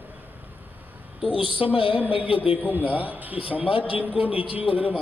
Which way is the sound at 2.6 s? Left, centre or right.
Left.